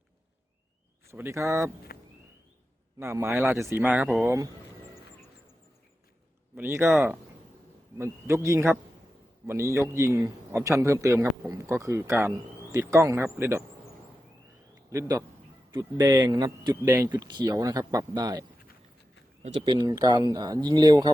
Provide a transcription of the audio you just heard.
สวัสดีครับ หน้าไม้ราชสีมาครับผม วันนี้ก็ มันยกยิงครับ วันนี้ยกยิง option เพิ่มเติมครับผมก็คือการติดกล้องนะครับ red dot red dot จุดแดงนะครับจุดแดงจุดเขียวนะครับ ปรับได้ ก็จะเป็นการยิงเร็วครับ